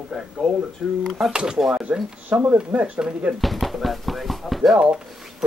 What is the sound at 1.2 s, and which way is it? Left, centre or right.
Speech, centre.